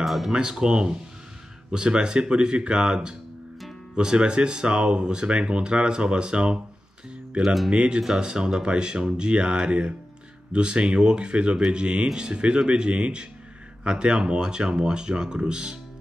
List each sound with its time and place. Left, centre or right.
0.0 s speech: centre
0.3 s speech: centre